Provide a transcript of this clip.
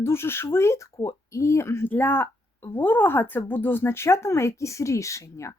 Дуже швидко, і для ворога це буде означатиме якісь рішення.